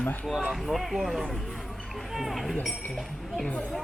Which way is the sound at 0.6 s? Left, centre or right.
Centre.